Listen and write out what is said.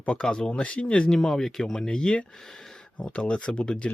Показував насіння, знімав, яке в мене є. От, але це буде.